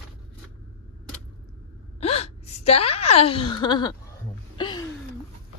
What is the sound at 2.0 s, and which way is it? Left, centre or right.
Gasp, centre.